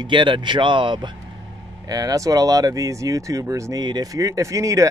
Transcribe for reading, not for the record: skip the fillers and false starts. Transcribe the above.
Get a job. And that's what a lot of these YouTubers need. If you need to